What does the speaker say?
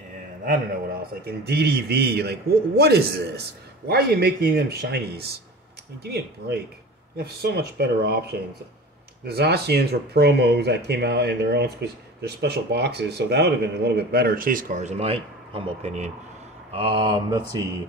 And I don't know what else. Like in DDV, like what is this? Why are you making them shinies? I mean, give me a break. You have so much better options. The Zacians were promos that came out in their own their special boxes, so that would have been a little bit better chase cards, in my humble opinion. Let's see.